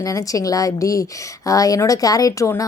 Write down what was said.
நினச்சிங்களா இப்படி? என்னோடய கேரக்டர் ஒன்று.